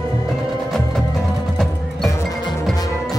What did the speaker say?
(no speech)